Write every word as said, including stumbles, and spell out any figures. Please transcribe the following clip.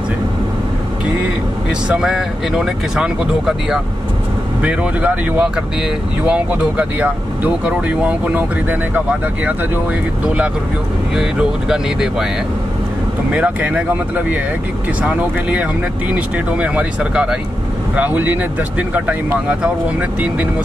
से कि इस समय इन्होंने किसान को धोखा दिया, बेरोजगार युवा कर दिए, युवाओं को धोखा दिया। दो करोड़ युवाओं को नौकरी देने का वादा किया था जो एक दो लाख रुपये ये रोजगार नहीं दे पाए हैं। तो मेरा कहने का मतलब ये है कि किसानों के लिए हमने तीन स्टेटों में हमारी सरकार आई, राहुल जी ने दस दिन का टाइम मांगा था और वो हमने तीन दिन में।